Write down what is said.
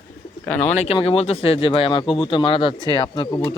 কারণ অনেকে আমাকে বলতেছে যে ভাই আমার কবুতর মারা যাচ্ছে, আপনার কবুতর।